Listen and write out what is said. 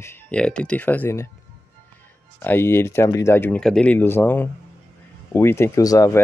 E aí eu tentei fazer, né? Aí ele tem a habilidade única dele, ilusão. O item que usava.